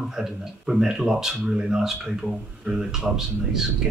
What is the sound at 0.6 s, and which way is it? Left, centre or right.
Speech, centre.